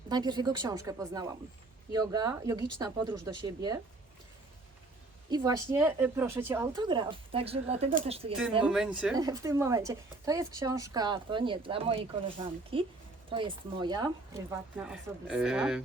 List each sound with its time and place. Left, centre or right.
0.1 s a woman's voice: centre
5.3 s a woman's voice: centre
8.6 s a woman's voice: centre